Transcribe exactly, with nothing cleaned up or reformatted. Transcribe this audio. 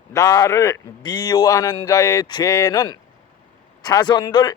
나를 미워하는 자의 죄는 자손들.